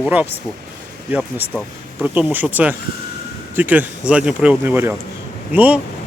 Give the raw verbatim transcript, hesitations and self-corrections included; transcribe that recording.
В рабство я б не став. При тому, що це тільки задньоприводний варіант. Но.